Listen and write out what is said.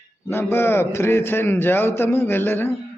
ના, ફ્રી થઈને જાઓ તમે વેલેરા.